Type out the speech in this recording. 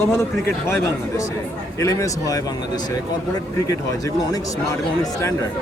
ভালো ক্রিকেট হয় বাংলাদেশে, এলএমএস হয় বাংলাদেশে, কর্পোরেট ক্রিকেট হয়, যেগুলো অনেক স্মার্ট এবং অনেক স্ট্যান্ডার্ড।